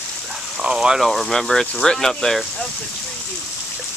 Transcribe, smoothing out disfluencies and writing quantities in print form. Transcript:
Oh, I don't remember. It's written up there. Of the treaty.